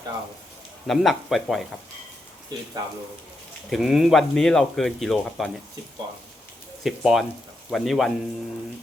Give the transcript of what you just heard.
9 น้ำหนักปล่อยๆครับ 73 โล ถึงวันนี้เราเกินกี่โลครับตอนนี้ 10 ปอนด์ 10 ปอนด์วันนี้วัน